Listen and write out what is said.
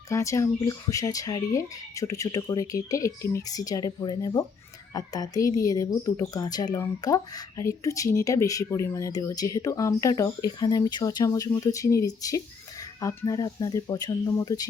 কাঁচা আমগুলি খোসা ছাড়িয়ে ছোট ছোট করে কেটে একটি মিক্সি জারে ভরে নেব। আর তাতেই দিয়ে দেব দুটো কাঁচা লঙ্কা আর একটু চিনিটা বেশি পরিমাণে দেবো। যেহেতু আমটা টক, এখানে আমি 6 চামচ মতো চিনি দিচ্ছি। আপনারা আপনাদের পছন্দ মতো চিনি।